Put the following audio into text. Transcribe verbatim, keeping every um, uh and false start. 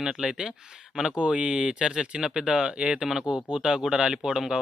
అయినట్లయితే మనకు ఈ చర్చలు చిన్న పెద్ద ఏదైతే మనకు పూత కూడా రాలిపోవడం కావచ్చు.